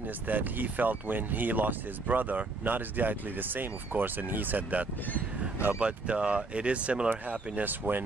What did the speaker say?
That he felt when he lost his brother, not exactly the same, of course, and he said that, but it is similar happiness when.